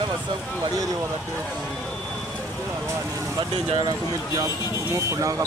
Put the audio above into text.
Wali eri wabadde mbadde njagala kumujja kumufuna.